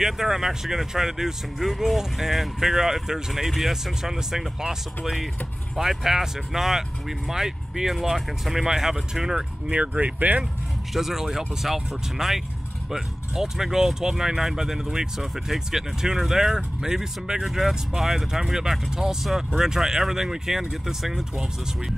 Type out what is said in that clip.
Get there, I'm actually going to try to do some Google and figure out if there's an ABS sensor on this thing to possibly bypass. If not, we might be in luck and somebody might have a tuner near Great Bend, which doesn't really help us out for tonight. But ultimate goal, 12.99 by the end of the week. So if it takes getting a tuner there, maybe some bigger jets by the time we get back to Tulsa, we're going to try everything we can to get this thing in the 12s this week.